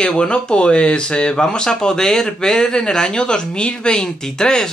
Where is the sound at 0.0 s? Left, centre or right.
Left.